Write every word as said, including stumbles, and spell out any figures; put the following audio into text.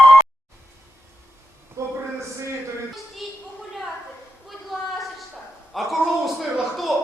То принеси, то він. Пустіть погуляти, будь ласочка. А корову стирла хто?